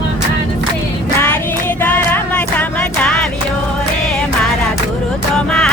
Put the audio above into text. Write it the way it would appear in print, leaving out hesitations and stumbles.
મહાન છે. નારી ધર્મ સમજાવ્યો રે, મારા ગુરુ તો.